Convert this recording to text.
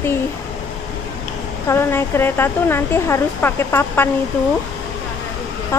Kalau naik kereta tuh nanti harus pakai papan itu.